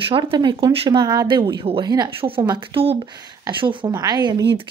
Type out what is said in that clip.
شرط ما يكونش مع عدوي، هو هنا أشوفه مكتوب، أشوفه معايا 100.